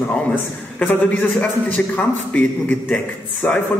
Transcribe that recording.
Raumes, dass also dieses öffentliche Kampfbeten gedeckt sei von